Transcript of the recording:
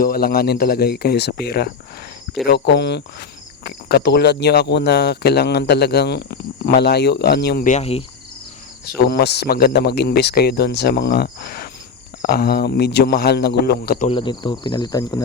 Alanganin talaga kayo sa pera. Pero kung katulad nyo ako na kailangan talagang malayo yung biyahe, so mas maganda mag-invest kayo doon sa mga medyo mahal na gulong katulad nito, pinalitan ko na.